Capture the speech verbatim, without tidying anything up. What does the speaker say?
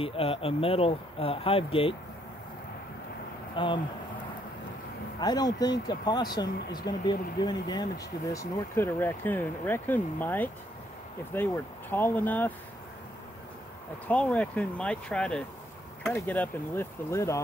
Uh, a metal uh, hive gate. Um, I don't think a possum is gonna be able to do any damage to this, nor could a raccoon. A raccoon might, if they were tall enough. A tall raccoon might try to try to get up and lift the lid off.